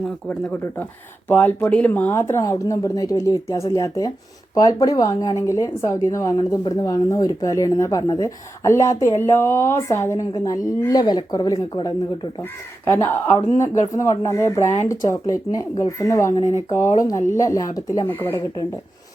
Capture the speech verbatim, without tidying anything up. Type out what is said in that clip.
നിങ്ങൾക്ക് ഇവിടുന്ന് കിട്ടും കേട്ടോ. പാൽപ്പൊടിയിൽ മാത്രമാണ് അവിടുന്ന് ഇവിടുന്നായിട്ട് വലിയ വ്യത്യാസമില്ലാത്ത. പാൽപ്പൊടി വാങ്ങുകയാണെങ്കിൽ സൗദിയിൽ നിന്ന് വാങ്ങുന്നതും ഇവിടുന്ന് വാങ്ങുന്നതും ഒരുപോലെയാണെന്നാണ് പറഞ്ഞത്. അല്ലാത്ത എല്ലാ സാധനങ്ങൾക്കും നല്ല വിലക്കുറവിൽ നിങ്ങൾക്ക് ഇവിടെ നിന്ന് കിട്ടും കേട്ടോ. കാരണം അവിടുന്ന് ഗൾഫിൽ നിന്ന് കൊണ്ടുവന്ന ബ്രാൻഡ് ചോക്ലേറ്റിന് ഗൾഫിൽ നിന്ന് വാങ്ങുന്നതിനേക്കാളും നല്ല ലാഭത്തിൽ നമുക്ക് ഇവിടെ കിട്ടുന്നുണ്ട്.